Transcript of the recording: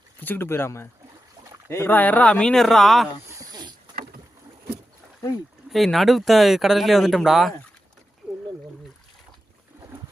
பிச்சுக்கிட்டு போயிடாம. எர்றா எர்றா மீன் எர்றா. ஏய், நடு கடலுக்குள்ளே வந்துட்டோம்டா.